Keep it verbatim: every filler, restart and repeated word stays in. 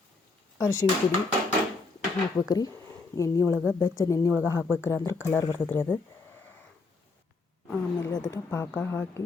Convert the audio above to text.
ಅರ್ಶಿಣ ಪುಡಿ ಹಾಕ್ಬೇಕು ರೀ. ಎಣ್ಣೆ ಒಳಗೆ, ಬೆಚ್ಚನೆ ಎಣ್ಣೆ ಒಳಗೆ ಹಾಕ್ಬೇಕು ರೀ, ಅಂದ್ರೆ ಕಲರ್ ಬರ್ತೈತೆ ರೀ ಅದು. ಆಮೇಲೆ ಅದನ್ನು ಪಾಕ ಹಾಕಿ.